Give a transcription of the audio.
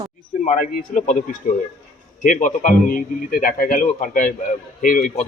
30 জন মারা গিয়েছিল পদপিষ্ট হয়ে। ফের গতকাল নিউ দিল্লিতে দেখা গেল ওখানটায় ফের ওই পদ।